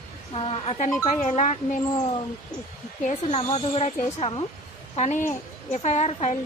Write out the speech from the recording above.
అతనిపై ఎలా మేము కేసు నమోదు కూడా చేశాము, కానీ ఎఫ్ఐఆర్ ఫైల్.